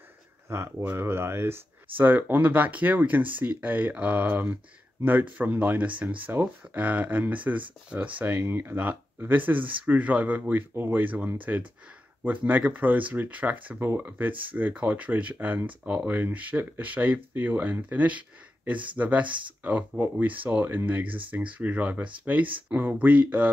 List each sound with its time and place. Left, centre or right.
0.5 s speech: right; by 13.7 s centre
13.7 s speech: right